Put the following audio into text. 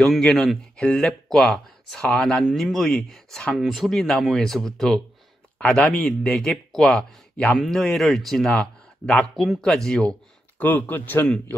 경계는 헬렙과 사난님의 상수리 나무에서부터 아다미 네겝과 얌느엘을 지나 락꿈까지요. 그 끝은